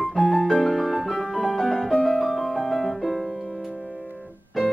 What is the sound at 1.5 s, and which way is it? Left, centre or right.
Music, centre.